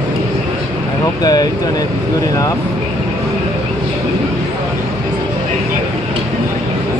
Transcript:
I hope the internet is good enough.